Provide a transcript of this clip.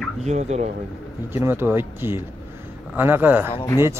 24 oy qo'ydi. 24, 2 yil. Anaqa nechi?